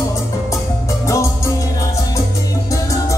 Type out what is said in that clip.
No quieras sentir.